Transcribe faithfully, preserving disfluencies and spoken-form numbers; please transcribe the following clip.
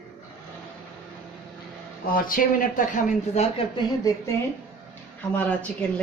और छः मिनट तक हम इंतज़ार करते हैं, देखते हैं हमारा चिकन।